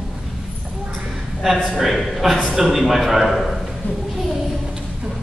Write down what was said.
That's great, but I still need my driver. Okay.